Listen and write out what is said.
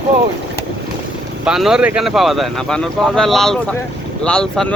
বানর এখানে পাওয়া যায় না, বানর পাওয়া যায় লাল লাল।